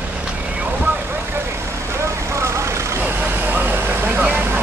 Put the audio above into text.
I ovaj Benjamin.